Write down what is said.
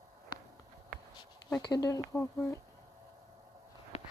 That kid didn't fall for it.